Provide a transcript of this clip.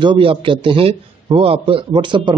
जो भी आप कहते हैं वो आप व्हाट्सएप पर।